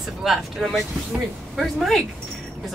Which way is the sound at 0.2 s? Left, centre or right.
Centre.